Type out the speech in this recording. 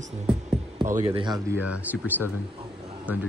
Oh, look at they have the Super 7 Thunder.